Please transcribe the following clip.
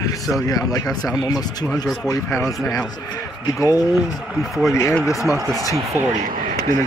So yeah, like I said, I'm almost 240 pounds now. The goal before the end of this month is 240. Then the